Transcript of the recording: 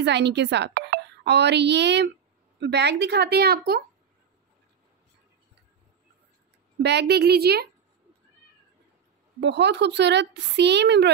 Designing के साथ। और ये बैग दिखाते हैं आपको, बैग देख लीजिए, बहुत खूबसूरत सेम।